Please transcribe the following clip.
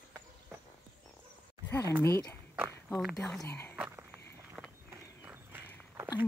Is that a neat old building? I'm